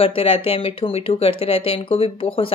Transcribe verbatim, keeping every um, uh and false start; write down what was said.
करते रहते हैं, मिट्ठू मिट्ठू करते रहते हैं। इनको भी बहुत।